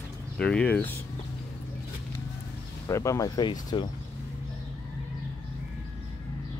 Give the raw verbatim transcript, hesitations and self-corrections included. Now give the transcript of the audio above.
There he is. Right by my face too.